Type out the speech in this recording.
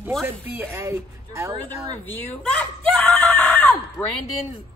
You said B-A-L-L. Further review. That's dumb! Brandon.